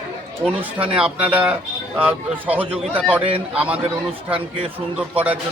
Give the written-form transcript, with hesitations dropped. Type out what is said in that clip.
অনুষ্ঠানে আপনারা সহযোগিতা করেন, আমাদের অনুষ্ঠানকে সুন্দর করার জন্য।